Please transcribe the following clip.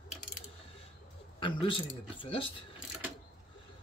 I'm loosening it first.